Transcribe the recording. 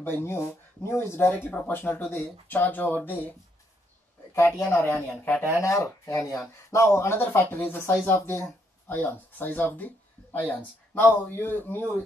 By nu. Nu is directly proportional to the charge over the cation or anion, cation or anion. Now another factor is the size of the ions, size of the ions. Now mu.